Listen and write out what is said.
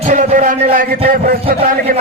దూరాన్ని లాగితే ప్రస్తుతానికి.